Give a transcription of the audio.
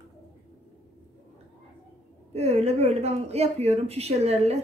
Böyle böyle ben yapıyorum şişelerle.